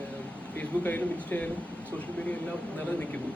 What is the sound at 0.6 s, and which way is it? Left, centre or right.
Speech, left.